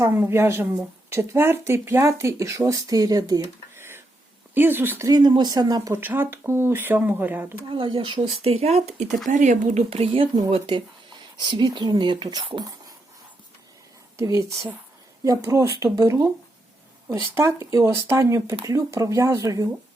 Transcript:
Само в'яжемо четвертий, п'ятий і шостий ряди. І зустрінемося на початку сьомого ряду. Взяла я шостий ряд, і тепер я буду приєднувати світлу ниточку. Дивіться, я просто беру ось так і останню петлю пров'язую.